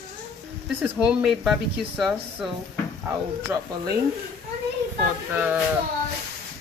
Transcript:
This is homemade barbecue sauce, so I'll drop a link for the.